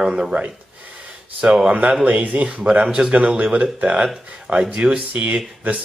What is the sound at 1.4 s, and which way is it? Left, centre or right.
Speech, centre.